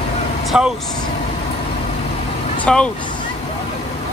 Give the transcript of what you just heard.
Toast. Toast.